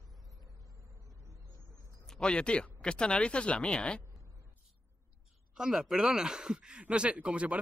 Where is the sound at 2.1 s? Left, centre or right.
Centre.